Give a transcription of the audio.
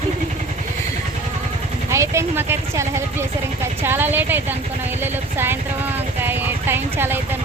అయితే ఇంక మాకైతే చాలా హెల్ప్ చేశారు. ఇంకా చాలా లేట్ అవుతుంది అనుకున్నాం వెళ్ళేలోపు, సాయంత్రం ఇంకా టైం చాలా అవుతుంది.